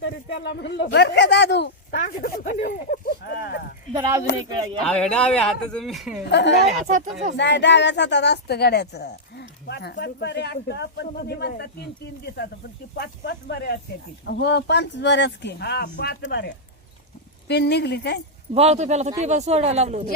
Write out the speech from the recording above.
बर का दादू? जरा अजून एक वेळा घ्या. डाव्या हाताचं मी. नाही, डाव्याच हातात असतं गड्याचं. पाच पाच बरे असतात, पण तुम्ही म्हणता तीन तीन दिवसाचं, पण ती पाच पाच बरे असते ती. हो, पाच बऱ्याच की. हा, पाच बऱ्या. पिन निघली काय? बाळ तो त्याला तर ते सोडायला लागलो होतो.